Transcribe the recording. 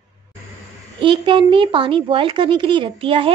एक पैन में पानी बॉयल करने के लिए रख दिया है।